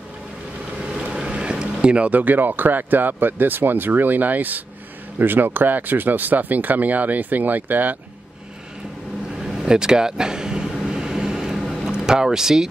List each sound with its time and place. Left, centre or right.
1.2 s vehicle: right
2.0 s speech: right
9.4 s vehicle: centre
10.7 s a sound: centre